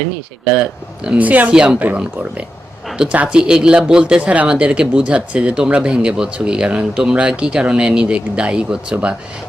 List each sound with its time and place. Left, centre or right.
0.5 s speech: centre
1.5 s speech: centre
2.9 s speech: centre